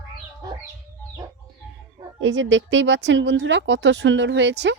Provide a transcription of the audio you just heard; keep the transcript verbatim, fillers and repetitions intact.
এই যে দেখতেই পাচ্ছেন বন্ধুরা, কত সুন্দর হয়েছে।